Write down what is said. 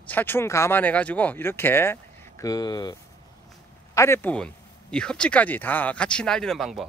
살충 감안해 가지고 이렇게 그 아랫부분 이 흡지까지 다 같이 날리는 방법.